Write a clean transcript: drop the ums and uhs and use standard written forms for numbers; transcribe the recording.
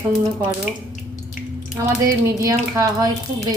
পছন্দ করো। আমাদের মিডিয়াম খাওয়া হয়, খুব।